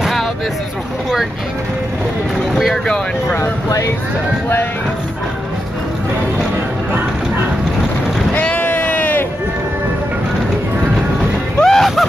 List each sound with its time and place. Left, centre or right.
2.5 s speech: centre
3.3 s speech: left
8.4 s a sound: left
11.6 s music: centre